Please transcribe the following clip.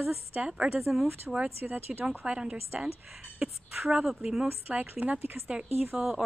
A step or does a move towards you that you don't quite understand, it's probably most likely not because they're evil.